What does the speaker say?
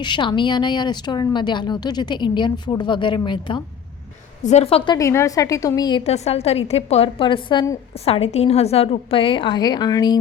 शामियाना या रेस्टॉरंटमध्ये आलो होतो, जिथे इंडियन फूड वगैरे मिळतं. जर फक्त डिनरसाठी तुम्ही येत असाल तर इथे पर पर्सन 3500 रुपये आहे आणि.